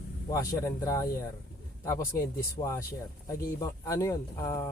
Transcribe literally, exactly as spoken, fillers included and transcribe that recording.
Washer and dryer. Tapos ngayon dishwasher. Tagi-ibang ano yun, ah.